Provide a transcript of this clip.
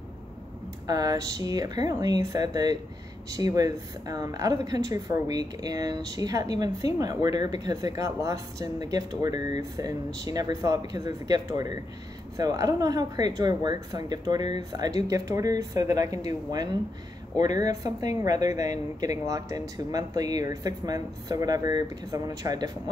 She apparently said that she was out of the country for a week and she hadn't even seen my order because it got lost in the gift orders and she never saw it because it was a gift order. So I don't know how Cratejoy works on gift orders. I do gift orders so that I can do one order of something rather than getting locked into monthly or 6 months or whatever, because I want to try different